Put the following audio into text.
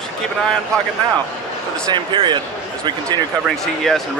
Keep an eye on Pocketnow for the same period as we continue covering CES and